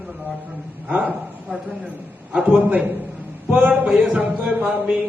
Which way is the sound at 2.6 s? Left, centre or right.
Right.